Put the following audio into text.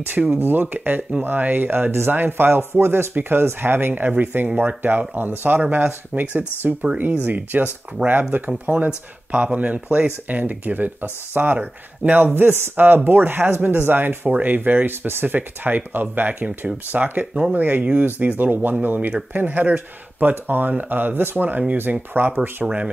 To look at my design file for this, because having everything marked out on the solder mask makes it super easy. Just grab the components, pop them in place, and give it a solder. Now this board has been designed for a very specific type of vacuum tube socket. Normally I use these little 1mm pin headers, but on this one I'm using proper ceramic